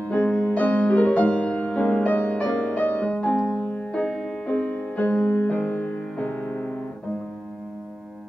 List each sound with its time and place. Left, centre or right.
0.0 s music: left
3.9 s music: centre
4.5 s music: left